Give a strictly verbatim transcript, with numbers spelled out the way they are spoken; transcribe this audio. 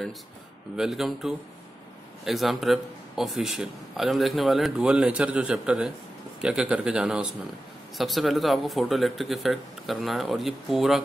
Friends, welcome to Exam Prep Official. आज हम देखने वाले हैं डुअल नेचर जो चैप्टर है, क्या क्या करके जाना है उसमें हमें। सबसे पहले तो आपको photo electric effect करना है और ये पूरा।